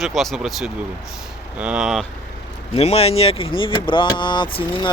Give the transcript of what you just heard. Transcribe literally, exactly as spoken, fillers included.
Класно працює двигун. А, немає ніяких ні вібрацій, ні.